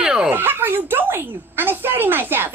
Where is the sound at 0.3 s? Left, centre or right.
Right.